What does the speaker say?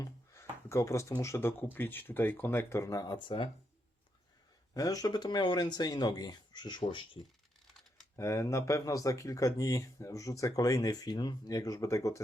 Tylko po prostu muszę dokupić tutaj konektor na AC, żeby to miało ręce i nogi w przyszłości. Na pewno za kilka dni wrzucę kolejny film, jak już będę go testował.